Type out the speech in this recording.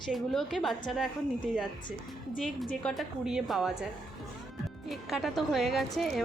সেগুলোকে বাচ্চারা এখন নিতে যাচ্ছে, যে যে কটা কুড়িয়ে পাওয়া যায়। কেক কাটা তো হয়ে গেছে।